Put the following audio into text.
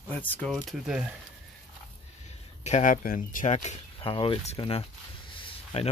Let's go to the cab and check how it's gonna. I know.